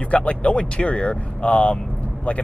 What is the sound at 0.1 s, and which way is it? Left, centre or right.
Speech, left.